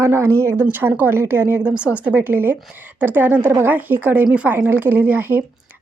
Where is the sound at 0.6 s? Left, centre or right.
Right.